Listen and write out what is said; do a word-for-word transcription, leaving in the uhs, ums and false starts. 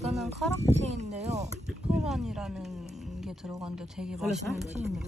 이거는 카락티인데요. 사프란이라는 게 들어갔는데 되게 맛있는 티입니다.